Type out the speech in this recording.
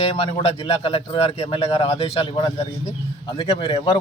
చేయమని కూడా జిల్లా కలెక్టర్ గారికి ఎమ్మెల్యే గారు ఆదేశాలు ఇవ్వడం జరిగింది. అందుకే మీరు ఎవరు